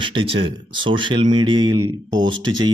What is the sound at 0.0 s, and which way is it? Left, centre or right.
A man's voice, right.